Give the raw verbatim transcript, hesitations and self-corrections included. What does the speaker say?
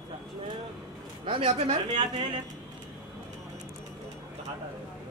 Ma'am यहाँ पे, ma'am यहाँ पे।